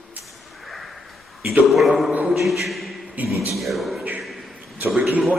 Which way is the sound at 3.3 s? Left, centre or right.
Left.